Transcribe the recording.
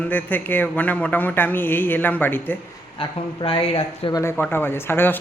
সন্ধ্যে থেকে মানে মোটামুটি আমি এই এলাম বাড়িতে। এখন প্রায় রাত্রেবেলায় কটা বাজে, 10:30।